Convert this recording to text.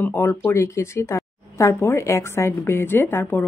অল্প রেখেছি। তারপর এক সাইড ভেজে তারপর।